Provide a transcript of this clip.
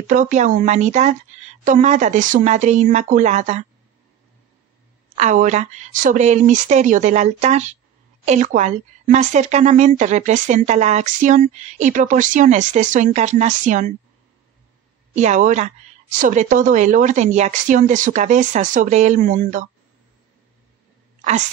Propia humanidad tomada de su Madre Inmaculada. Ahora sobre el misterio del altar, el cual más cercanamente representa la acción y proporciones de su encarnación. Y ahora sobre todo el orden y acción de su cabeza sobre el mundo. Así.